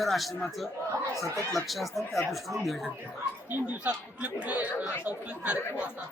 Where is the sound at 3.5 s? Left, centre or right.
Right.